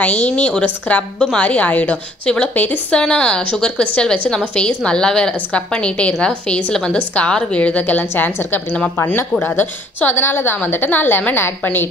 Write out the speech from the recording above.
ஷைனி ஒரு ஸ்க்ரப் மாதிரி ஆகிடும். ஸோ இவ்வளோ பெருசான சுகர் கிறிஸ்டல் வச்சு நம்ம ஃபேஸ் நல்லாவே ஸ்க்ரப் பண்ணிகிட்டே இருந்தால் ஃபேஸில் வந்து ஸ்கார் விழுறதுக்கெல்லாம் சான்ஸ் இருக்குது. அப்படி நம்ம பண்ணக்கூடாது. ஸோ அதனால தான் வந்துட்டு நான் லெமன் ஆட் பண்ணிட்டு.